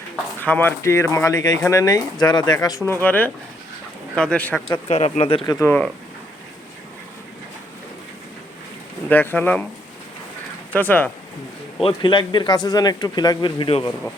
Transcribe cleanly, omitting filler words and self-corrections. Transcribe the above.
খামারটির মালিক এইখানে নেই, যারা দেখাশুনো করে তাদের সাক্ষাৎকার আপনাদেরকে তো দেখালাম। চাচা, ওই ফ্লেকভির কাছে যান, একটু ফ্লেকভির ভিডিও করব।